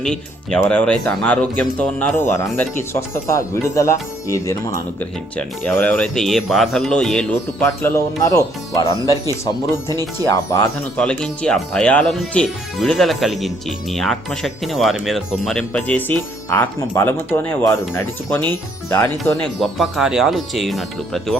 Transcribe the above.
ఎవరెవరైతే అనారోగ్యంతో ఉన్నారో వారందరికీ స్వస్థత, విడుదల ఈ దినమును అనుగ్రహించండి. ఎవరెవరైతే ఏ బాధల్లో, ఏ లోటుపాట్లలో ఉన్నారో వారందరికీ సమృద్ధినిచ్చి, ఆ బాధను తొలగించి, ఆ భయాల నుంచి విడుదల కలిగించి, నీ ఆత్మశక్తిని వారి మీద కుమ్మరింపజేసి, ఆత్మ బలముతోనే వారు నడుచుకొని దానితోనే గొప్ప కార్యాలు చేయునట్లు ప్రతి.